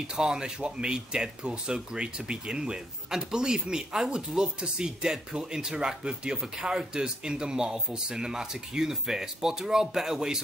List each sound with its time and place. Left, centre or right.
0.1 s speech: centre